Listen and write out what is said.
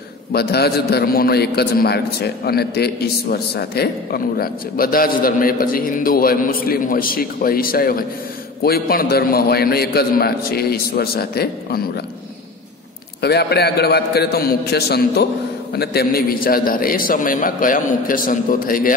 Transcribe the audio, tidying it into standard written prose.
બધા જ ધર્મોનો એક જ માર્ગ છે અને તે ઈશ્વર સાથે અનુરાગ છે. બધા જ ધર્મ, એ પછી હિન્દુ હોય, મુસ્લિમ હોય, શીખ હોય, ઈસાઈ હોય, કોઈ પણ ધર્મ હોય, એનો એક જ માર્ગ છે, એ ઈશ્વર સાથે અનુરાગ. હવે આપણે આગળ વાત કરીએ તો મુખ્ય સંતો અને તેમની વિચારધારા. એ સમયમાં કયા મુખ્ય સંતો થઈ ગયા?